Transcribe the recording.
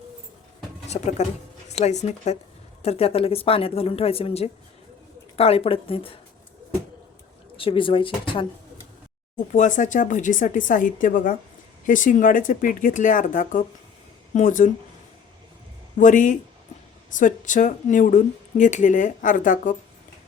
अशा प्रकारे स्लाईस निघतात. तर ते आता लगेच पाण्यात घालून ठेवायचे, म्हणजे काळे पडत नाहीत. असे भिजवायचे छान. उपवासाच्या भजीसाठी साहित्य बघा. हे शिंगाड्याचे पीठ घेतले अर्धा कप मोजून, वरी स्वच्छ निवडून घेतलेले आहे अर्धा कप.